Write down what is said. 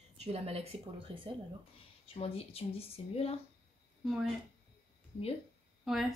Je vais la malaxer pour l'autre aisselle alors. Tu me dis si c'est mieux là? Ouais. Mieux? Ouais.